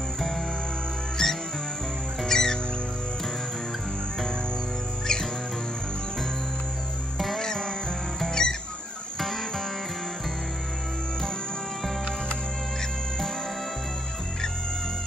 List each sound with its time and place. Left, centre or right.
1.2 s music: centre
5.0 s music: centre
7.2 s music: centre
7.4 s music: centre